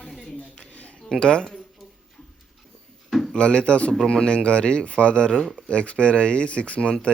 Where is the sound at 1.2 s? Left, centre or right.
Centre.